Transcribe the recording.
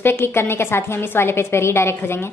पे क्लिक करने के साथ ही हम इस वाले पेज पे रीडायरेक्ट हो जाएंगे।